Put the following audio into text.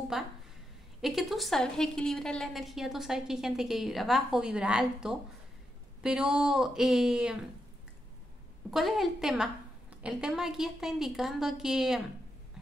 Es que tú sabes equilibrar la energía, tú sabes que hay gente que vibra bajo, vibra alto, pero ¿cuál es el tema? El tema aquí está indicando que